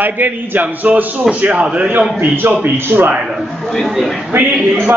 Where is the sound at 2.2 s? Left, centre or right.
Right.